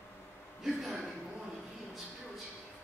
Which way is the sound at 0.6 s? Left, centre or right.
Centre.